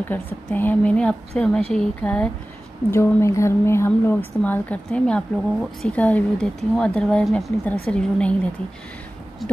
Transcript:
कर सकते हैं। मैंने आपसे हमेशा यही कहा है, जो मैं घर में हम लोग इस्तेमाल करते हैं, मैं आप लोगों को उसी का रिव्यू देती हूँ, अदरवाइज़ मैं अपनी तरफ से रिव्यू नहीं देती। तो।